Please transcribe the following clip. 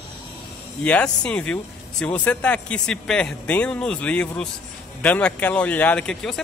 E é assim, viu? Se você tá aqui se perdendo nos livros, dando aquela olhada, que aqui você